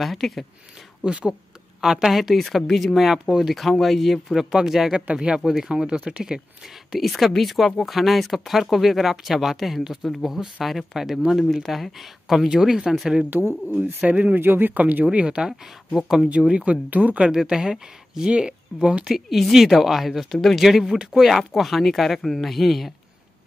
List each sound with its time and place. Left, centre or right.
0.0 s speech: centre
1.0 s speech: centre
4.4 s speech: centre
4.9 s speech: centre
6.9 s speech: centre
13.3 s speech: right
14.4 s speech: right
15.0 s speech: centre
16.4 s speech: centre
16.9 s speech: right
17.2 s speech: centre